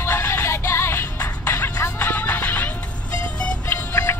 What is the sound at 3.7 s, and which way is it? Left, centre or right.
Music, left.